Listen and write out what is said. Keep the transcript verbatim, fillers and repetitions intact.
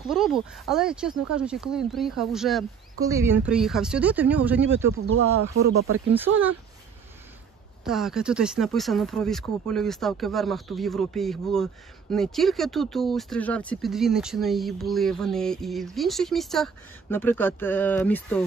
Хворобу, але, чесно кажучи, коли він приїхав уже, коли він приїхав сюди, то в нього вже нібито була хвороба Паркінсона. Так, а тут ось написано про військово-польові ставки Вермахту в Європі. Їх було не тільки тут, у Стрижавці під Вінниччиною, її були вони і в інших місцях. Наприклад, місто